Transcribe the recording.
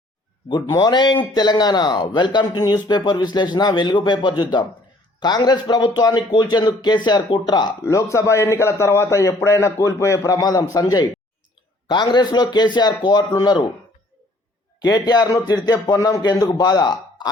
Good morning Telangana, welcome to news paper విశ్లేషణ. వెలుగు paper చూద్దాం. కాంగ్రెస్ ప్రభుత్వాన్ని కూల్చేందుకు కేసీఆర్ కుట్ర. లోక్సభ ఎన్నికల తర్వాత ఎప్పుడైనా కూలిపోయే ప్రమాదం. సంజయ్. కాంగ్రెస్లో కేసీఆర్ కోవట్లున్నారు. కేటీఆర్ను తిడితే పొన్నంకి ఎందుకు బాధ?